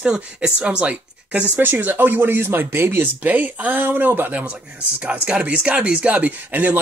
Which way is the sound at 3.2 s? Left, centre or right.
Right.